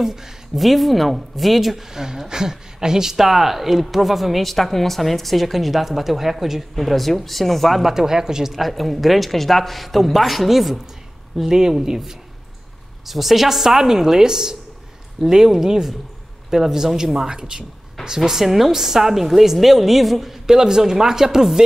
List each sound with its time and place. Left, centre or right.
0.0 s a woman's voice: centre
7.9 s a woman's voice: centre
8.5 s a woman's voice: centre